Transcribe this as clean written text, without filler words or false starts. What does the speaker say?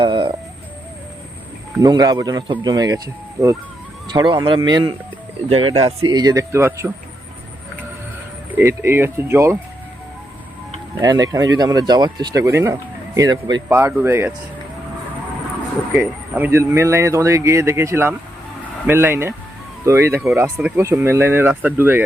নোংরা আবর্জনা সব জমে গেছে। তো ছাড়ো, আমরা মেন জায়গাটা আসি। এই যে দেখতে পাচ্ছ, এই হচ্ছে জল। অ্যান্ড এখানে যদি আমরা যাওয়ার চেষ্টা করি না, এই দেখো ভাই পা ডুবে গেছে। ওকে, আমি যে মেন লাইনে তোমাদেরকে গিয়ে দেখেছিলাম মেন লাইনে, তো এই দেখো রাস্তা দেখতে পাচ্ছ, মেন লাইনের রাস্তা ডুবে গেছে।